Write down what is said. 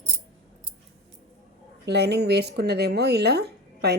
Lining వేసుకున్నదేమో ఇలా పైన.